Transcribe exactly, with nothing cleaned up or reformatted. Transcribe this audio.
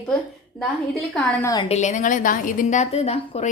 ഇപ്പോൾ ഇതാ ഇതിൽ കാണുന്ന കണ്ടില്ലേ നിങ്ങൾ? ഇതാ ഇതിന്റെ അകത്ത് ഇതാ കുറേ.